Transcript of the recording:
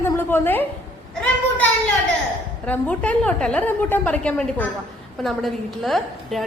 നമ്മൾ പോന്നേ റംബൂട്ടാനിലോട്ടല്ല, റംബൂട്ടാൻ പറിക്കാൻ വേണ്ടി പോവുക. അപ്പൊ നമ്മുടെ വീട്ടില്